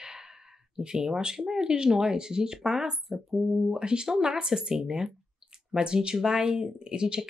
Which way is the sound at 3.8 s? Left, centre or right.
Right.